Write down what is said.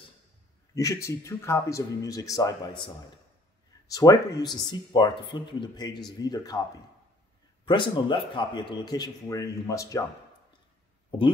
You should see two copies of your music side by side. Swipe or use the SeekBar to flip through the pages of either copy. Press on the left copy at the location from where you must jump. A blue